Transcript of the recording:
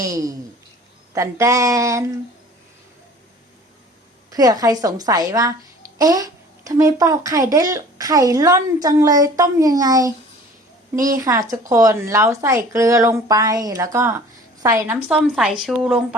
ตันแตน เผื่อใครสงสัยว่า เอ๊ะทำไมปอกไข่ได้ไข่ล่อนจังเลยต้มยังไง นี่ค่ะทุกคนเราใส่เกลือลงไป แล้วก็ใส่น้ำส้มสายชูลงไป